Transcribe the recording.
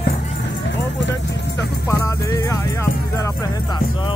Olha o boneco tá tudo parado aí, aí fizeram a apresentação.